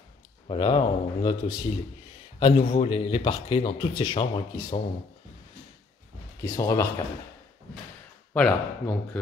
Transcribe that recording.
Voilà, on note aussi à nouveau les parquets dans toutes ces chambres qui sont remarquables. Voilà, donc.